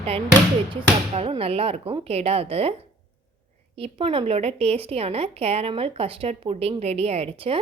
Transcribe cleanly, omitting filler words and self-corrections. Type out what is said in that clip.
10 days வச்சு சாப்பிட்டாலும் நல்லாயிருக்கும், கெடாது. இப்போ நம்மளோட டேஸ்டியான caramel custard pudding ready ஆகிடுச்சு.